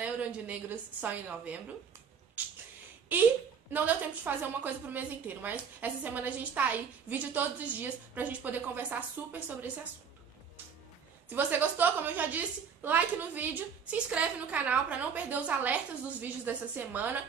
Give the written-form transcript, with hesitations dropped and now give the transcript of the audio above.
Lembram de negros só em novembro. E não deu tempo de fazer uma coisa pro mês inteiro, mas essa semana a gente tá aí, vídeo todos os dias, pra gente poder conversar super sobre esse assunto. Se você gostou, como eu já disse, like no vídeo, se inscreve no canal pra não perder os alertas dos vídeos dessa semana.